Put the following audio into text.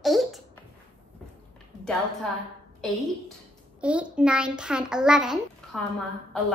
8. Delta 8. 8, 9, 10, 11. Comma 11.